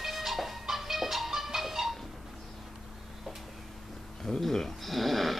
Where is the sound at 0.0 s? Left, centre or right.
Centre.